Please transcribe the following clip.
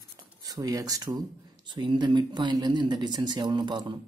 So x2. So இந்த mid பாயிண்ட்லேருந்து இந்த டிஸ்டன்ஸ் எவ்வளோன்னு பார்க்கணும்.